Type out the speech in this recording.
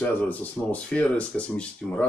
Связывается с ноосферой, с космическим